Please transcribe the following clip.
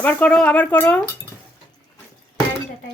আবার করো, আবার করো।